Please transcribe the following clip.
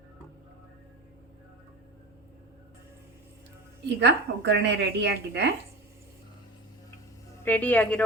ಈಗ ಒಗ್ಗರಣೆ ರೆಡಿಯಾಗಿದೆ. ರೆಡಿಯಾಗಿರೋ.